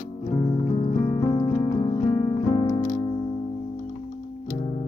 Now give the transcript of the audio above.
(no speech)